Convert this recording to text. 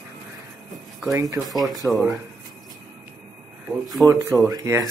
Going to fourth floor. Fourth floor, yes.